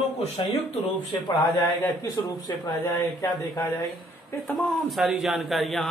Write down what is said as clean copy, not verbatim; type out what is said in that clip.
को संयुक्त रूप से पढ़ा जाएगा, किस रूप से पढ़ा जाएगा, क्या देखा जाएगा, ये तमाम सारी जानकारियां।